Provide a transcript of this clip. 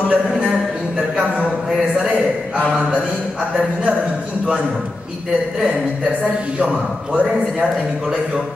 Termine mi intercambio, regresaré a Amantaní a terminar mi quinto año y tendré mi tercer idioma. Podré enseñar en mi colegio.